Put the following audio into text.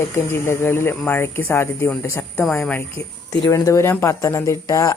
തെക്കൻ ജില്ലകളിൽ മഴയ്ക്ക് സാധ്യതയുണ്ട്, ശക്തമായ മഴയ്ക്ക്. തിരുവനന്തപുരം, പത്തനംതിട്ട,